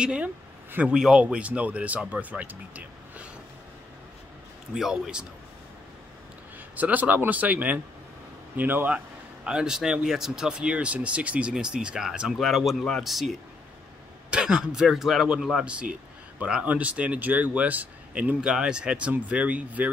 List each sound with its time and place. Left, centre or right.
0.0 s a man's voice: centre
0.9 s speech: centre
4.7 s speech: centre
6.8 s speech: centre
9.5 s speech: centre
14.3 s speech: centre
18.4 s speech: centre